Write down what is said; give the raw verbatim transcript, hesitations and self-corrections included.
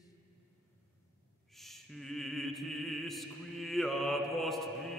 Scitis quia post.